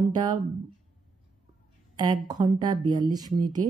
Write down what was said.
1 ঘন্টা 42 মিনিটে।